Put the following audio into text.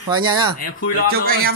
Mời anh em nhá. Em khui lon. Chúc anh em.